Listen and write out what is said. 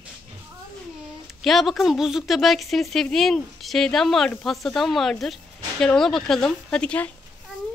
Anne. Gel bakalım, buzlukta belki senin sevdiğin şeyden vardır, pastadan vardır. Gel ona bakalım. Hadi gel. Anne.